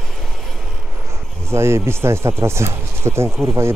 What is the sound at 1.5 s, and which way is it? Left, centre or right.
Speech, right.